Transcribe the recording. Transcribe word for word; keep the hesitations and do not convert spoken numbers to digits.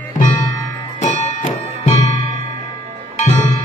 (no speech)